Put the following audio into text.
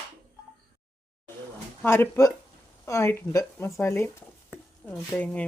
അരപ്പ് ആയിട്ടുണ്ട്. മസാലയും തേങ്ങയും.